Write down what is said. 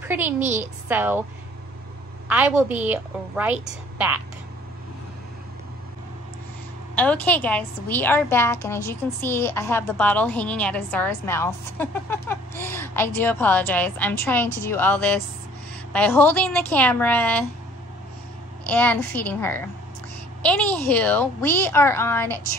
Pretty neat, so I will be right back. Okay guys, we are back, and as you can see, I have the bottle hanging out of Zara's mouth. I do apologize. I'm trying to do all this by holding the camera and feeding her. Anywho, we are on